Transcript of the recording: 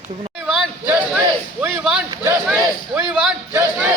We want justice. We want justice. We want justice.